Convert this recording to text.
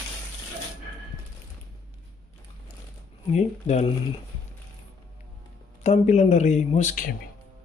Ini dan tampilan dari mouse gaming.